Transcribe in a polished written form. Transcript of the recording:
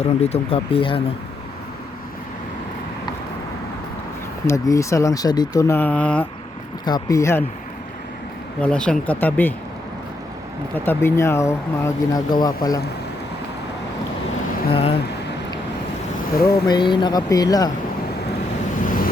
Meron ditong kapihan, no. Nag-iisa lang siya dito na kapihan. Wala siyang katabi. Ang katabi niya, oh, mga ginagawa pa lang. Ah, pero may nakapila.